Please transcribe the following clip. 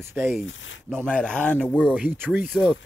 Stays. No matter how in the world he treats us.